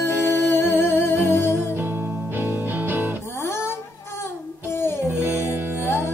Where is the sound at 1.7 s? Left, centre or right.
Right.